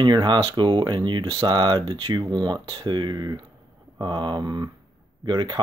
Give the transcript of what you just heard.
You're in high school and you decide that you want to go to